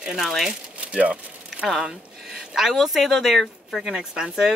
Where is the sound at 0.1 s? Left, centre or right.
Centre.